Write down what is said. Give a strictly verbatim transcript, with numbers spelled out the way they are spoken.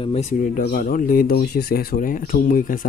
မိတ်ဆွေတွေအတွက်ကတော့လေးသုံးရှစ်ဆယ်ဆိုတဲ့အထူးမွေးကစား